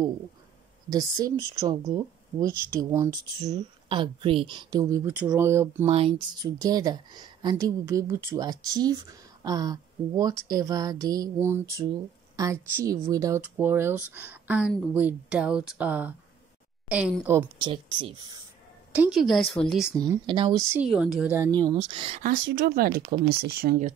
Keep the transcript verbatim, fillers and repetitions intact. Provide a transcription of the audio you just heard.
The same struggle which they want to agree. They will be able to rub minds together and they will be able to achieve uh, whatever they want to achieve without quarrels and without uh, an objective. Thank you guys for listening, and I will see you on the other news. As you drop by the comment section, your